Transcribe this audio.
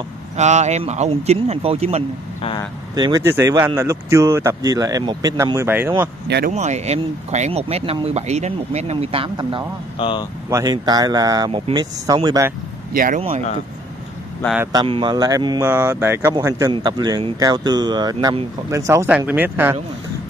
Em ở quận 9, thành phố Hồ Chí Minh. À, thì em có chia sẻ với anh là lúc chưa tập gì là em 1m57 đúng không? Dạ đúng rồi, em khoảng 1m57 đến 1m58 tầm đó. Và hiện tại là 1m63. Dạ đúng rồi. Là tầm là em đã có một hành trình tập luyện cao từ 5 đến 6 cm ha. Dạ, đúng rồi.